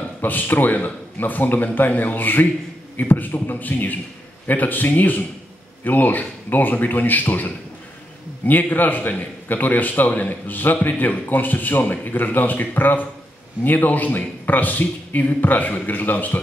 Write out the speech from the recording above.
Построена на фундаментальной лжи и преступном цинизме. Этот цинизм и ложь должны быть уничтожены. Не граждане, которые оставлены за пределы конституционных и гражданских прав, не должны просить и выпрашивать гражданство.